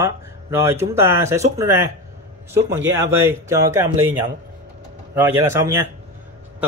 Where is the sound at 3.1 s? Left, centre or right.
Centre.